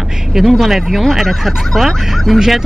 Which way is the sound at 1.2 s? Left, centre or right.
Centre.